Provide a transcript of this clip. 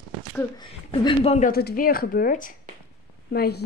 Ik ben bang dat het weer gebeurt. Maar